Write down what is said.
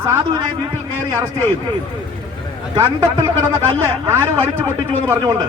സാധുവിനെ വീട്ടിൽ കയറി അറസ്റ്റ് ചെയ്തു. കണ്ടത്തിൽ കിടന്ന കല്ല് ആരും അടിച്ചു പൊട്ടിച്ചു എന്ന് പറഞ്ഞുകൊണ്ട്.